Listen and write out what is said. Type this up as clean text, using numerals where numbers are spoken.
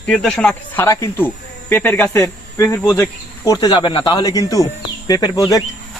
নির্দেশনা ছাড়া কিন্তু পেঁপের গাছের পেঁপের প্রজেক্ট করতে যাবেন না, তাহলে কিন্তু পেঁপের প্রজেক্ট।